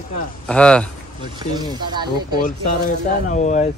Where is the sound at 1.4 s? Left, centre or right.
Centre.